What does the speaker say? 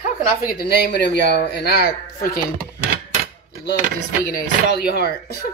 How can I forget the name of them, y'all? And I freaking love this Vegenaise. Follow your heart.